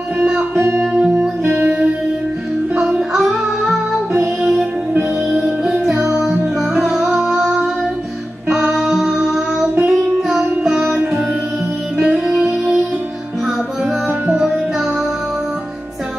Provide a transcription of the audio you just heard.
Maulit ang awit ni Inang Mahal, awit ng pag-ibig habang ako'y nasa.